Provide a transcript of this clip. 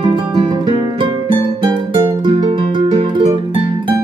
(no speech)